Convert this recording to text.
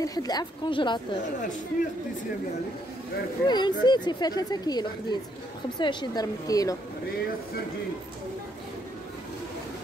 لحد الآن في ال congélateur. شوية خديتيها يعني. oui نسيتي، فيها 3 كيلو، خديت 25 درهم الكيلو.